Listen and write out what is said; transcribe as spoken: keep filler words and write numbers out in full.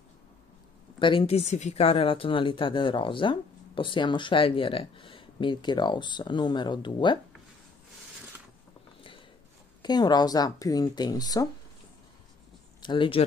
Per intensificare la tonalità del rosa possiamo scegliere Milky Rose numero due, che è un rosa più intenso, leggermente.